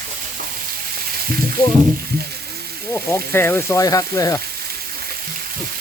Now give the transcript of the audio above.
โอ้ โอ้ ของแท้ไปซอยคักเลยอะ